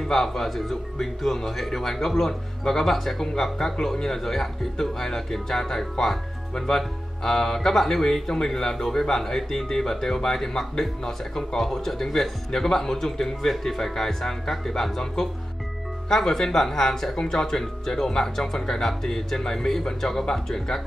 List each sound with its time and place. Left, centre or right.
0.1 s speech: centre